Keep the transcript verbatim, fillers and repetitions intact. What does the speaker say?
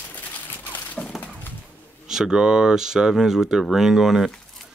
Cigar sevens with the ring on it.